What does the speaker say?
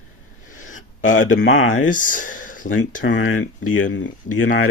Demise, Link Torrent, Leonidas.